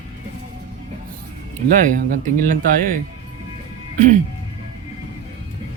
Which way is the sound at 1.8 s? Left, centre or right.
Right.